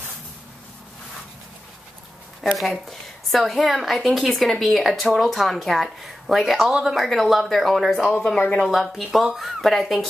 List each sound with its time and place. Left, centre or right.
2.4 s a woman's voice: centre